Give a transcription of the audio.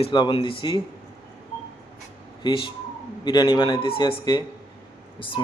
লবণ দিছি। ফিশ বিরিয়ানি বানাইতেছি আজকে।